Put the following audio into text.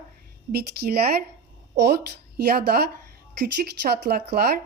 Bitkiler, ot ya da küçük çatlaklar.